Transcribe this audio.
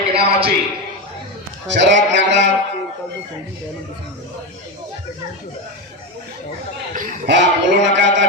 इनामाची शरद नागनाथ. हा, बोलू नका आता.